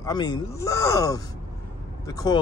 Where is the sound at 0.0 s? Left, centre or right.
Centre.